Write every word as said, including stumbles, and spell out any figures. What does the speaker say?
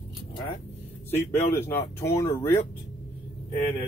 All right. Seat belt is not torn or ripped, and it